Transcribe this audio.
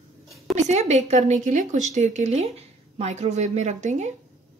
इसे बेक करने के लिए कुछ देर के लिए माइक्रोवेव में रख देंगे।